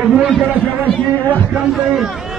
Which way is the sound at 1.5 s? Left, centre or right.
Centre.